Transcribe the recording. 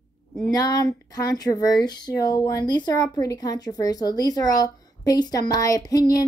Non-controversial one. These are all pretty controversial. These are all based on my opinion.